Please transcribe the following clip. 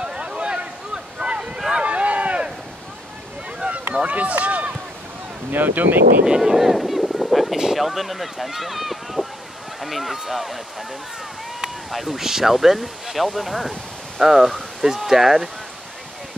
Marcus, no, don't make me get you. Is Sheldon in attention? I mean, it's in attendance. Who, Sheldon? Sheldon Hurd. Oh, his dad?